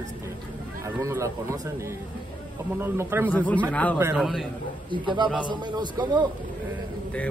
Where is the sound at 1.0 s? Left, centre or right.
Centre.